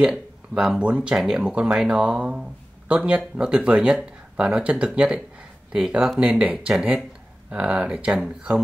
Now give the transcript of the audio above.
Và muốn trải nghiệm một con máy nó tốt nhất, nó tuyệt vời nhất và nó chân thực nhất ấy, thì các bác nên để trần hết, để trần không.